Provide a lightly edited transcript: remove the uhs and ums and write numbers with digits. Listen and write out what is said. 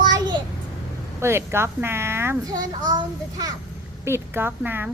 Quiet. เปิดก๊อกน้ำ Turn on the tap. ปิดก๊อกน้ำ